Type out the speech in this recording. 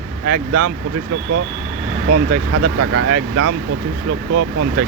একদম 25,50,000 টাকা, একদম 25,50।